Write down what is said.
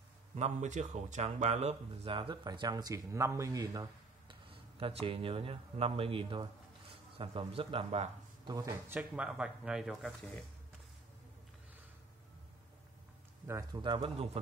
50 chiếc khẩu trang 3 lớp giá rất phải chăng, chỉ 50.000 thôi. Các chế nhớ nhé, 50.000 thôi. Sản phẩm rất đảm bảo. Tôi có thể check mã vạch ngay cho các chế. Đây, chúng ta vẫn dùng phần.